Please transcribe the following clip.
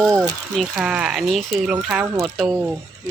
นี่ค่ะ อันนี้คือรองเท้าหัวโต